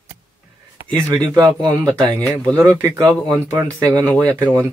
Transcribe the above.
इस वीडियो पे आपको हम बताएंगे बोलेरो पिकअप 1.7 हो या फिर 1.